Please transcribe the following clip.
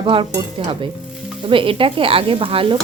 ব্যবহার করতে হবে। তবে এটাকে আগে ভালো।